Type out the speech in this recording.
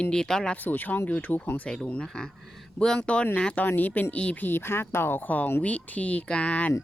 ยินดีต้อนรับสู่ช่อง YouTube ของสายลุงนะคะ เบื้องต้นนะ ตอนนี้เป็น EP ภาคต่อของวิธีการ